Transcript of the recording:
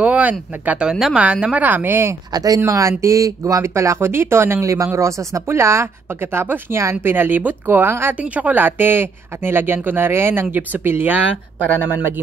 Nagkataon naman na marami. At ayun mga auntie, gumamit pala ako dito ng 5 rosas na pula. Pagkatapos niyan, pinalibot ko ang ating tsokolate. At nilagyan ko na rin ng gypsophila para naman maging